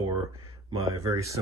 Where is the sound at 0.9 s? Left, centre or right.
Centre.